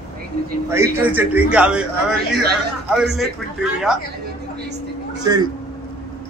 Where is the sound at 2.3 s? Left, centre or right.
Right.